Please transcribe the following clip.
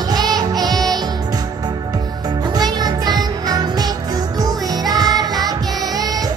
And when you're done, I'll make you do it all again.